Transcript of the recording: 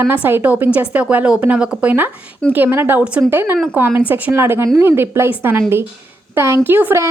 Site open చేస్తే ఒకవేళ open అవ్వకపోయినా ఇంకేమైనా డౌట్స్ ఉంటే నన్ను కామెంట్ సెక్షన్లో అడగండి, నేను రిప్లై ఇస్తానండి. Thank you friends.